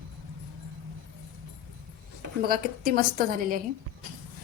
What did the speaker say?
बघा किती मस्त झालेली आहे.